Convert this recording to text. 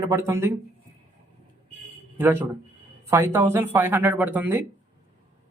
పడుతుంది. ఇలా చూడండి, 5500 పడుతుంది.